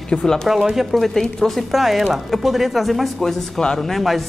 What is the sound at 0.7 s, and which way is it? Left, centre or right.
Speech, centre.